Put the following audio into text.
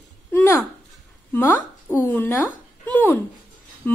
N. M U N, moon.